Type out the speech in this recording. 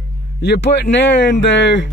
You're putting air in there.